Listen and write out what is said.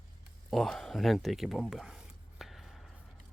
О, гляньте, які бомби.